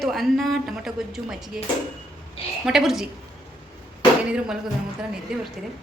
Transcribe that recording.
ಅನ್ನ, ಟೊಮೊಟೊ ಗೊಜ್ಜು, ಮಜ್ಜಿಗೆ, ಮೊಟ್ಟೆ ಬುರ್ಜಿ. ಏನಿದ್ರು ಮಲಗೋದು, ಒಂಥರ ನಿದ್ದೆ ಬರ್ತಿದೆ.